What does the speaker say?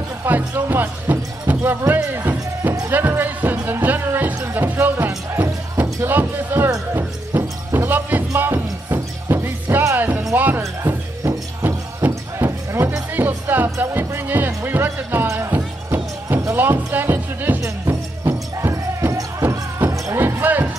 Sacrificed so much, who have raised generations and generations of children to love this earth, to love these mountains, these skies and waters. And with this eagle staff that we bring in, we recognize the long-standing traditions. And we pledge.